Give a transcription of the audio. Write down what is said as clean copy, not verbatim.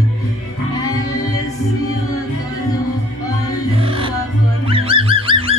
Alle sider går ned og lyder på.